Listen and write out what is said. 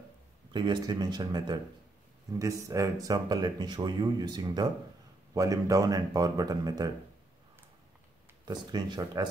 previously mentioned method. In this example, let me show you using the volume down and power button method. The screenshot. As